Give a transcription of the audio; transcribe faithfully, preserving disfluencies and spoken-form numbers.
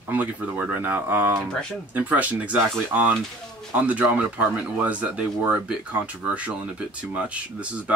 I'm looking for the word right now. Um, Impression? Impression, exactly, on on the drama department was that they were a bit controversial and a bit too much. This is back.